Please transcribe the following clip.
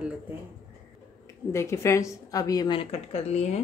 लेते हैं। देखिए फ्रेंड्स, अब ये मैंने कट कर लिए हैं।